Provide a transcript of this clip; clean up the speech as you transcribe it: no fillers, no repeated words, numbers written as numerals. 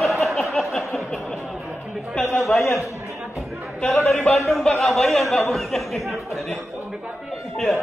Kakak Bayan. Kalau dari Bandung Pak Kabayan Pak. Jadi Iya.